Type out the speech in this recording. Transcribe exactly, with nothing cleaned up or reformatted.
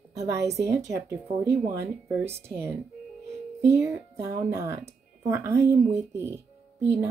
Of Isaiah chapter forty-one, verse ten. Fear thou not, for I am with thee. Be not